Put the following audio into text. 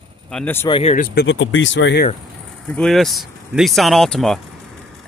On this right here, this biblical beast right here. You believe this? Nissan Altima.